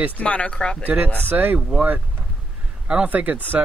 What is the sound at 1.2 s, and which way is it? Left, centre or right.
Speech, right.